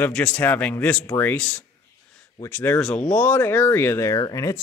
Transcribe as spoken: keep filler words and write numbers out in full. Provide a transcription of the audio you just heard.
Of just having this brace, which there's a lot of area there, and it's